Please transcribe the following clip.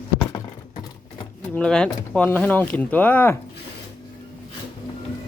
อิ่มแล้วก็ให้ป้อนให้น้องกินตัว